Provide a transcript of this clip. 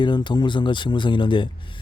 동물성과 식물성이 있는데.